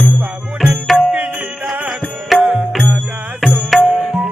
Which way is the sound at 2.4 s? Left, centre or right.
Right.